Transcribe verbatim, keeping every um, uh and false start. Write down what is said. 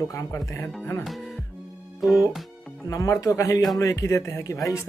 लोग काम करते हैं, है ना। तो नंबर तो कहीं भी हम लोग एक ही देते हैं कि भाई इस।